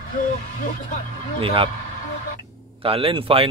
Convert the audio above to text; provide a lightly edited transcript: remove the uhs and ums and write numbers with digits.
นี่ครับ การเล่นไฟ